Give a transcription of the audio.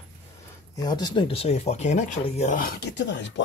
Yeah, I just need to see if I can actually get to those.